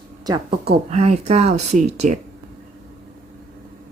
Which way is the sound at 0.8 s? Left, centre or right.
Right.